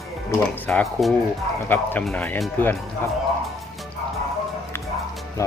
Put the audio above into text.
ดวงสาคูนะครับจำหน่ายให้เพื่อนนะครับ